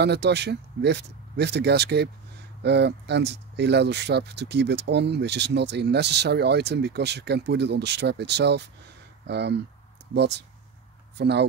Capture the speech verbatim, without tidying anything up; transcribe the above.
Tasje with, with the gas cape uh, and a leather strap to keep it on, which is not a necessary item because you can put it on the strap itself. Um, but for now.